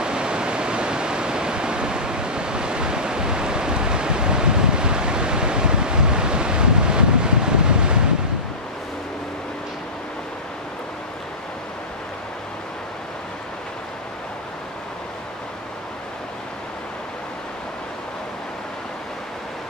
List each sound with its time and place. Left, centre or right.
0.0 s waterfall: right